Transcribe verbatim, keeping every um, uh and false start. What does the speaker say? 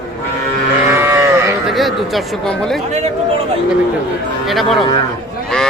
আঠারো থেকে দু চারশো কম হলে এটা বিক্রি হবে। এটা বড়।